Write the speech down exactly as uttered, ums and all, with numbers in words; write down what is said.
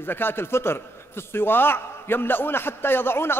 زكاة الفطر في الصواع يملؤون حتى يضعون.